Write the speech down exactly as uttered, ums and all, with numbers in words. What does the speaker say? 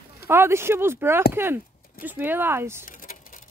Oh, this shovel's broken. Just realised.